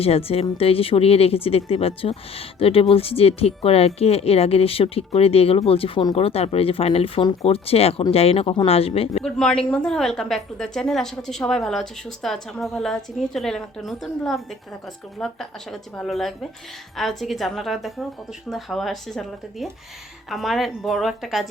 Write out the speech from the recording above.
আছে। তো এই যে সরিয়ে রেখেছি দেখতে পাচ্ছ। তো এটা বলছি যে ঠিক করে আর কি, এর আগের এসেও ঠিক করে দিয়ে গেলো, বলছি ফোন করো, তারপরে যে ফাইনালি ফোন করছে, এখন জানি না কখন আসবে। গুড মর্নিং বন্ধুরা, welcome back to the channel. আশা করছি সবাই ভালো আছে, সুস্থ আছে, আমরা ভালো আছি। নিয়ে চলে এলাম একটা নতুন ব্লগ, দেখতে থাকো আজকের ব্লগটা, আশা করছি ভালো লাগবে। আর হচ্ছে কি জানলাটা দেখো কত সুন্দর হাওয়া আসছে জানলাটা দিয়ে। আমার বড় একটা কাজ।